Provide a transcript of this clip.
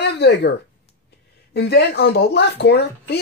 Vigor. And then on the left corner, we